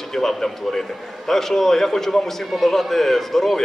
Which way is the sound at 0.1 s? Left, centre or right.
Centre.